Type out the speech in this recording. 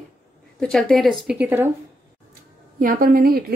तो चलते हैं रेसिपी की तरफ। यहाँ पर मैंने इडली